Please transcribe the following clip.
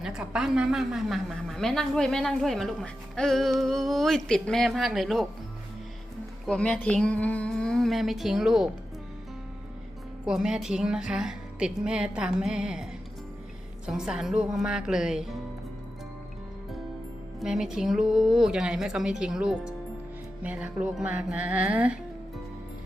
นะกลับบ้านมามามามามามาแม่นั่งด้วยแม่นั่งด้วยมาลูกมา เอ้ยติดแม่มากเลยลูก กลัวแม่ทิ้ง แม่ไม่ทิ้งลูก กลัวแม่ทิ้งนะคะ ติดแม่ตามแม่ สงสารลูกมากๆเลย แม่ไม่ทิ้งลูกยังไงแม่ก็ไม่ทิ้งลูก แม่รักลูกมากนะ